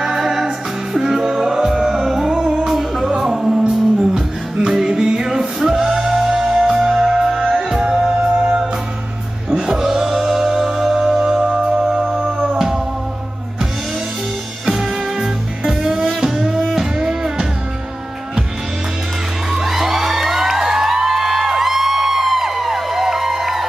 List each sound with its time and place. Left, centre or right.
0.0 s music: centre
14.7 s music: centre
19.5 s music: centre